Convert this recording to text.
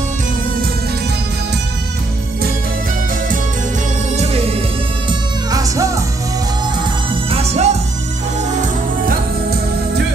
준비. 아사! 아사! 하나, 둘.